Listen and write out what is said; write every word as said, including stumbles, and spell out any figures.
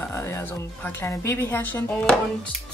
Ja, so ein paar kleine Babyhärchen. Und